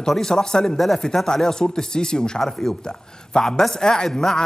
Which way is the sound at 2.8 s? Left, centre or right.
Centre.